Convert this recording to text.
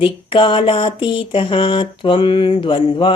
दिक्कालातीतः त्वं।